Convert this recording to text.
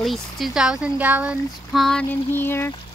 At least 2,000 gallons pond in here.